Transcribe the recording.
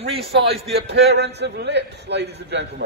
Resize the appearance of lips, ladies and gentlemen.